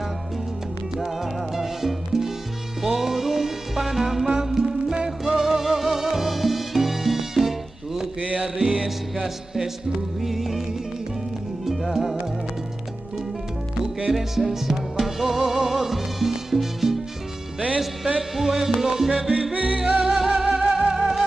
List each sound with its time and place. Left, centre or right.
0.9 s music: centre
8.4 s salsa music: centre
8.8 s music: centre
11.6 s music: centre
13.7 s music: centre
15.4 s salsa music: centre
18.3 s salsa music: centre
19.5 s music: right
20.0 s music: centre